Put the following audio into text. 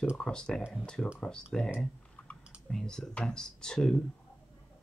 Two across there and two across there means that that's 2.